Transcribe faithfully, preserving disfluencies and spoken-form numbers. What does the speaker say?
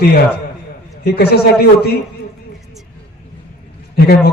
आज. ही कशासाठी होती? हे काय?